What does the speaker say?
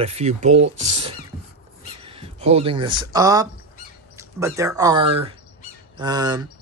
A few bolts holding this up, but there are